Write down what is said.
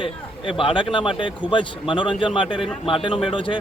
એ બાળકના માટે ખૂબ જ મનોરંજન માટેનો મેળો છે.